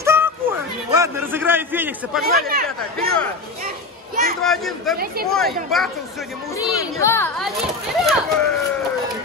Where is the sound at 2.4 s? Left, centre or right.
Right.